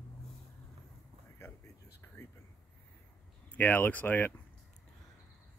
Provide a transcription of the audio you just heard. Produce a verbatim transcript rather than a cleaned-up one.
I gotta be just creeping. Yeah, it looks like it.